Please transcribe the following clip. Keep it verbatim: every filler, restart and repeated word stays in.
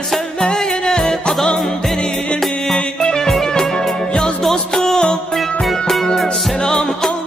Sevmeyene adam denir mi? Yaz dostum, selam al.